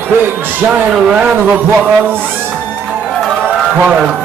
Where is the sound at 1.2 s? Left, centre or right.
Right.